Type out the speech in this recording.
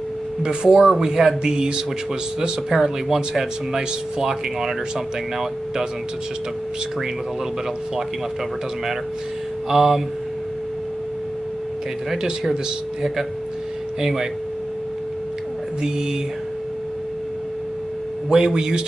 Before we had these, which was, this apparently once had some nice flocking on it or something. Now it doesn't. It's just a screen with a little bit of flocking left over. It doesn't matter. Okay, did I just hear this hiccup? Anyway, the way we used